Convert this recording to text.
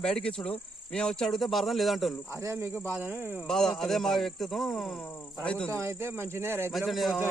బయటకి ఇచ్చుడు. మేము వచ్చి అడిగితే భారతం లేదంటారు. అదే మీకు బాధ. బాధ అదే మా వ్యక్తిత్వం అవుతుంది. అయితే మంచినే. మంచిగా.